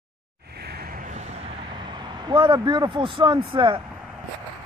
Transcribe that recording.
What a beautiful sunset.